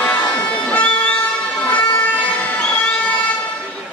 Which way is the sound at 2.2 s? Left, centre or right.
Left.